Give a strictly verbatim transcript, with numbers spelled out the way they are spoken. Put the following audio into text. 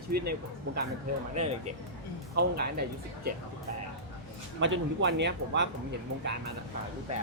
ชีวิตในวงการบันเทิงมาตั้งแต่เด็กๆเข้าวงการตั้งแต่อายุสิบเจ็ด สิบแปด มาจนถึงทุกวันนี้ผมว่าผมเห็นวงการมาหลากหลายรูปแบบ